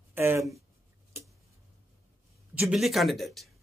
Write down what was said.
Jubilee candidate.